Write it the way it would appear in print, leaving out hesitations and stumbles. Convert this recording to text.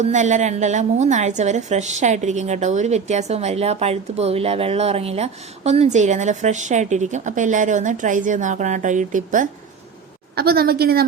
ഒന്നല്ല രണ്ടല്ല മൂന്നാഴ്ച വരെ ഫ്രഷ് ആയിട്ടിരിക്കും കേട്ടോ. ഒരു വ്യത്യാസവും വരില്ല, പഴുത്ത് പോവില്ല, വെള്ളം ഇറങ്ങില്ല, ഒന്നും ചെയ്യില്ല, നല്ല ഫ്രഷ് ആയിട്ടിരിക്കും. അപ്പോൾ എല്ലാവരും ഒന്ന് ട്രൈ ചെയ്ത് നോക്കണം കേട്ടോ ഈ ടിപ്പ്. അപ്പോൾ നമുക്കിനി.